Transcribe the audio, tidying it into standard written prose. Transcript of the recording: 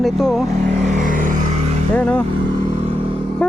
Ito oh. Ayan oh.